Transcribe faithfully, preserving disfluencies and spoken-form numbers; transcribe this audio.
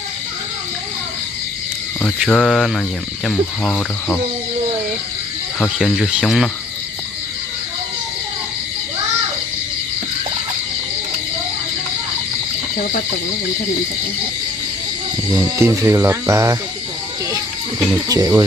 Ở chỗ nó dìm cho một hậu đó hậu hậu hiện rồi xong nó. Tin phi là ba cái này chế.